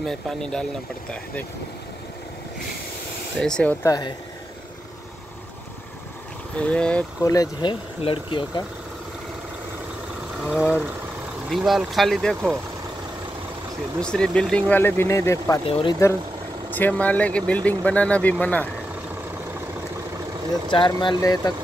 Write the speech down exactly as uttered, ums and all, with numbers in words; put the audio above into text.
में पानी डालना पड़ता है। देखो तो ऐसे होता है। ये कॉलेज है लड़कियों का, और दीवार खाली देखो, दूसरी बिल्डिंग वाले भी नहीं देख पाते। और इधर छह माले की बिल्डिंग बनाना भी मना है, इधर चार माले तक।